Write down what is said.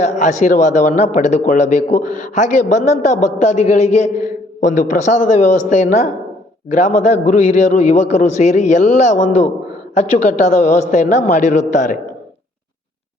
ಆಶೀರ್ವಾದವನ್ನು ಪಡೆದುಕೊಳ್ಳಬೇಕು. ಹಾಗೆ ಬಂದಂಥ ಭಕ್ತಾದಿಗಳಿಗೆ ಒಂದು ಪ್ರಸಾದದ ವ್ಯವಸ್ಥೆಯನ್ನು ಗ್ರಾಮದ ಗುರು ಹಿರಿಯರು, ಯುವಕರು ಸೇರಿ ಎಲ್ಲ ಒಂದು ಅಚ್ಚುಕಟ್ಟಾದ ವ್ಯವಸ್ಥೆಯನ್ನು ಮಾಡಿರುತ್ತಾರೆ.